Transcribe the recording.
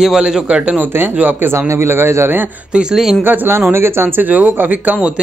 ये वाले जो कर्टन होते हैं जो आपके सामने अभी लगाए जा रहे हैं, तो इसलिए इनका चालान होने के चांसेस जो है वो काफ़ी कम होते हैं।